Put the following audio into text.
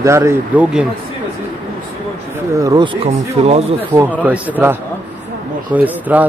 Dariji Dugin, ruskom filozofu koji je